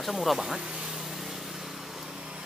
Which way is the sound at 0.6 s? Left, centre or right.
Right.